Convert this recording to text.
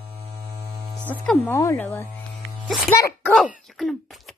Let's go more. Just let it go. You're gonna.